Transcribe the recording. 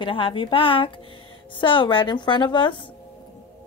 To have you back. So right in front of us,